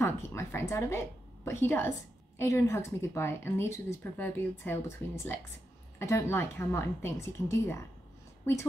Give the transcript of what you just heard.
Can't keep my friends out of it, but he does. Adrian hugs me goodbye and leaves with his proverbial tail between his legs. I don't like how Martin thinks he can do that. We talk.